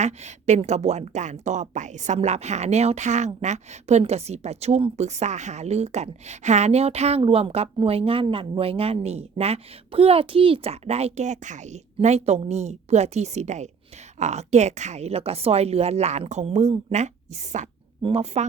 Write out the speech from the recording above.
เป็นกระบวนการต่อไปสำหรับหาแนวทางนะ เพิ่นก็สิประชุมปรึกษาหารือกัน หาแนวทางร่วมกับหน่วยงานนั้นหน่วยงานนี้นะ เพื่อที่จะได้แก้ไขในตรงนี้ เพื่อที่สิได้แก้ไขแล้วก็ซ่อยเหลือหลานของมึงนะ อีสัตว์ มึงมาฟัง